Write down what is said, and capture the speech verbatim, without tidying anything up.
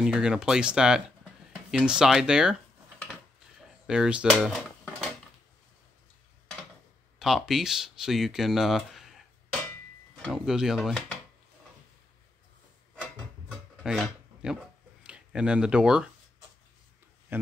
And you're gonna place that inside there. There's the top piece, so you can, uh, no, it goes the other way. There you go. Yep. And then the door. And